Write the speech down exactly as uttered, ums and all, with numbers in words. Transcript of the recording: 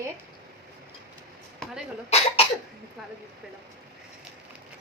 ভালোই হলো, ভালো গিফট পেলাম।